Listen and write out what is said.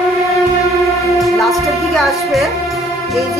লাস্টের দিকে আসবে এই যে।